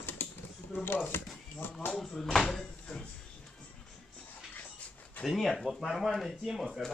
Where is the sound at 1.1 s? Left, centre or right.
Left.